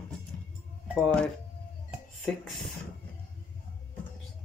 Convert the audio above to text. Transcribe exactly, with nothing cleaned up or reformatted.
Five, six.